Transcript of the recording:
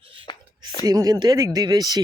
সিম কিন্তু এদিক দিয়ে বেশি।